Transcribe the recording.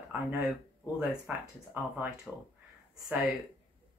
I know all those factors are vital. So